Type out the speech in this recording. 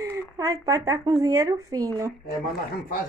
Ai, pai tá com dinheiro fino. É, mas nós vamos fazer.